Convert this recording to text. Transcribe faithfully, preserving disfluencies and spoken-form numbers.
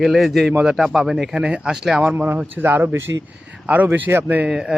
গেলে যে মজাটা পাবেন, এখানে আসলে আমার মনে হচ্ছে যে আরও বেশি আরও বেশি আপনি।